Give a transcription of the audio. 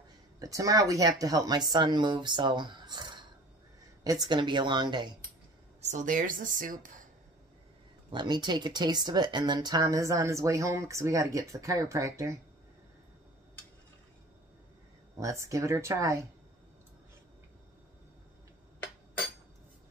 But tomorrow we have to help my son move, so it's going to be a long day. So there's the soup. Let me take a taste of it, and then Tom is on his way home because we got to get to the chiropractor. Let's give it a try.